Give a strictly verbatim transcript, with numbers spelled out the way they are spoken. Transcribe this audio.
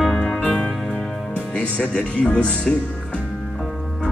They said that he was sick.